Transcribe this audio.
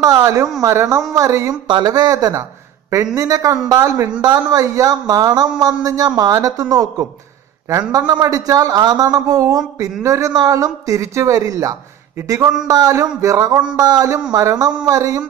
കൊണ്ടാലും മരണം വരെയും തലവേദന. പെണ്ണിനെ കണ്ടാൽ മിണ്ടാൻ വയ്യ, നാണം വന്ന് ഞാൻ മാനത്ത് നോക്കും. രണ്ടെണ്ണം അടിച്ചാൽ ആ നാണം പോവും, പിന്നൊരു നാളും തിരിച്ചു വരില്ല. ഇടികൊണ്ടാലും വിറകൊണ്ടാലും മരണം വരെയും.